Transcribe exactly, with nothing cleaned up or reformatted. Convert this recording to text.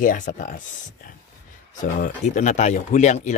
Kaya sa taas. Yan. So, dito na tayo. Huli ang ilang.